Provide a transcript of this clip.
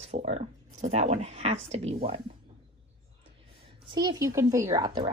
4. So that one has to be 1. See if you can figure out the rest.